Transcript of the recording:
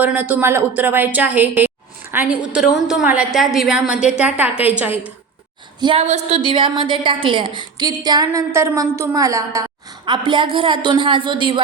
तुम्हाला उतरवायचे आहे आणि उतरवून तुम्हाला त्या दिव्यामध्ये त्या टाकायच्या आहेत. ह्या वस्तू दिव्यामध्ये टाकल्या की त्यानंतर मग तुम्हाला आपल्या घरातून हा जो दिवा.